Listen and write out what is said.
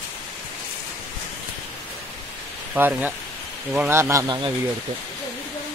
பாருங்கள், இவ்வளோ நேரம் நான் தாங்க வீடியோ எடுத்தேன்.